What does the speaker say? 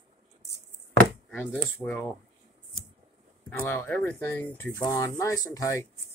And this will allow everything to bond nice and tight.